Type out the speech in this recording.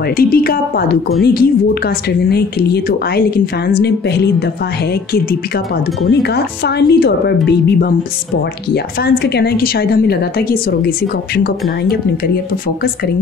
दीपिका पादुकोण की vote cast करने के लिए तो आए, लेकिन फैंस ने पहली दफा है कि दीपिका पादुकोण का फाइनली तौर पर baby bump spot किया। फैंस का कहना है कि शायद हमें लगा था कि सरोगेसी का ऑप्शन को अपनाएंगे, अपने करियर पर फोकस करेंगे।